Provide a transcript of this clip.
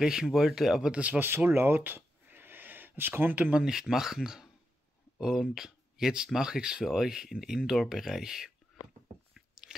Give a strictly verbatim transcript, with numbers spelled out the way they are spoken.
Wollte, aber das war so laut, das konnte man nicht machen. Und jetzt mache ich's für euch im Indoor-Bereich.